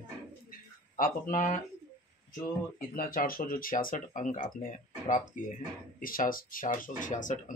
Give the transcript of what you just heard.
आप अपना जो इतना 466 अंक आपने प्राप्त किए हैं, इस 466 अंक।